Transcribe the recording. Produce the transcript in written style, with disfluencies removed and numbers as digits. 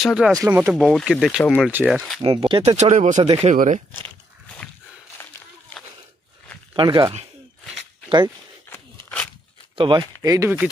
ଆସିଲେ ମୋତେ ବହୁତ କିଛି ଦେଖିବାକୁ ମିଳୁଛି ୟାର। ମୁଁ କେତେ ଚଢ଼େଇ ବସା ଦେଖେଇବ ରେ ପାଣକା କାଇ। ତ ଭାଇ, ଏଇଠି ବି କିଛି।